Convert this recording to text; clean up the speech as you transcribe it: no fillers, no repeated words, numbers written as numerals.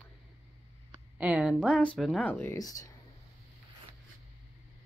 And last but not least,